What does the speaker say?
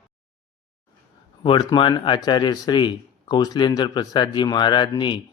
વર્તમાન આચાર્ય શ્રી કૌશલેન્દ્ર પ્રસાદજી મહારાજની.